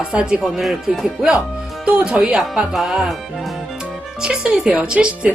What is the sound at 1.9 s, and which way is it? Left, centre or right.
A woman's voice, centre.